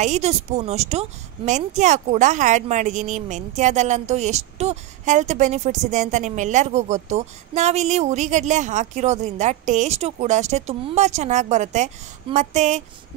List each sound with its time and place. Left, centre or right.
0.0 s a woman's voice: right